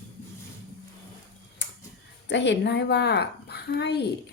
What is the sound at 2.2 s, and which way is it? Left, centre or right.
A woman's voice, left.